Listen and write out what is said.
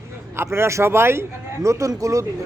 আপনারা সবাই নতুন কুলু।